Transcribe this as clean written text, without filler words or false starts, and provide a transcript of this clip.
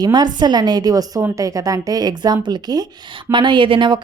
విమర్శలు అనేది వస్తూ ఉంటాయి కదా. అంటే ఎగ్జాంపుల్కి మనం ఏదైనా ఒక